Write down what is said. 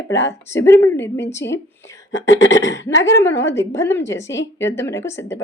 శిబిరములు నిర్మించి నగరమును దిగ్బంధం చేసి యుద్ధమునకు సిద్ధపడి.